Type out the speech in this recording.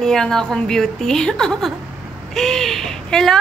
Niya nga akong beauty. Hello.